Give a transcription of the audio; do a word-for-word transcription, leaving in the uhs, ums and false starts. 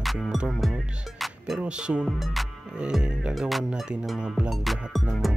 Ating motor, mga lods. Pero soon, eh, gagawan natin ng mga vlog lahat ng mga